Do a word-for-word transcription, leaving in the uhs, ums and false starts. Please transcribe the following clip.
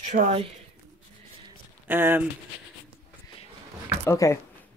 Try. Um. Okay.